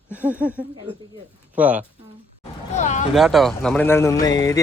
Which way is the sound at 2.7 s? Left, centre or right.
Left.